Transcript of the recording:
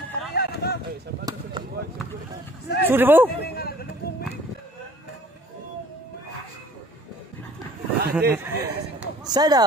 Sudah bau. Sada.